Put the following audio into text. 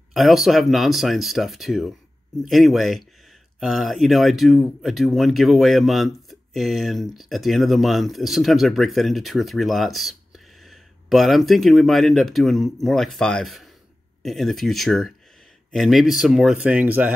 I also have non-signed stuff too. Anyway, you know, I do one giveaway a month, and at the end of the month, and sometimes I break that into 2 or 3 lots. But I'm thinking we might end up doing more like 5 in the future, and maybe some more things. I